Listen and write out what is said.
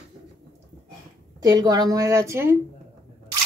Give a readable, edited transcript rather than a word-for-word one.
তেল গরম হয়ে গেছে।